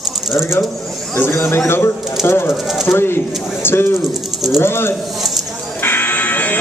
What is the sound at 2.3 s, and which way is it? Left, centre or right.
A man's voice, left.